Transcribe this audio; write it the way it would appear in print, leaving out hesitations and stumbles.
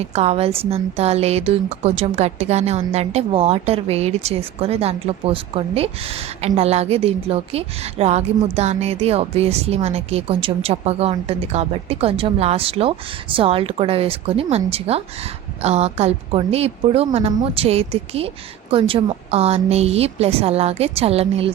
మీకు కావాల్సినంత లేదు, ఇంకా కొంచెం గట్టిగానే ఉందంటే వాటర్ వేడి చేసుకొని దాంట్లో పోసుకోండి. అండ్ అలాగే దీంట్లోకి రాగి ముద్ద అనేది ఆబ్వియస్లీ మనకి కొంచెం చప్పగా ఉంటుంది కాబట్టి కొంచెం లాస్ట్లో సాల్ట్ కూడా వేసుకొని మంచిగా కలుపుకోండి. ఇప్పుడు మనము చేతికి కొంచెం నెయ్యి ప్లస్ అలాగే చల్లనీళ్ళు.